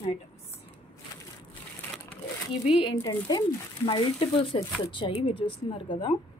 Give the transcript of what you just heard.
Items. ఇవి ఏంటంటే multiple sets వచ్చాయి, మీరు చూస్తున్నారు కదా.